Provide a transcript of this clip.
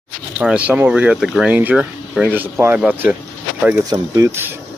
All right, so I'm over here at the Grainger Supply, about to try to get some boots.